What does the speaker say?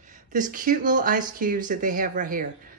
This cute little ice cubes that they have right here.